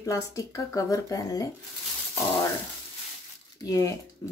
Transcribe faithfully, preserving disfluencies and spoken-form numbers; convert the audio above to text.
Plastic का cover पहन लें और ये।